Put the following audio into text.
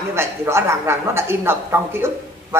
Như vậy thì rõ ràng rằng nó đã in đậm trong ký ức. Và.